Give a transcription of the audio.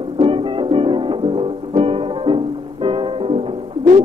(no speech)